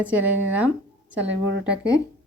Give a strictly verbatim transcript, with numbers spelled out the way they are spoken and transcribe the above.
চেলে নিলাম চালের গুঁড়োটাকে।